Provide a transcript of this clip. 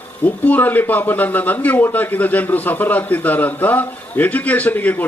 ಉಪ್ಪೂರಲ್ಲಿ ಪಾಪ ನನ್ಗೆ ಓಟ್ ಹಾಕಿದ ಜನರು ಸಫರ್ ಆಗ್ತಿದ್ದಾರಂತ ಎಜುಕೇಶನ್ಗೆ.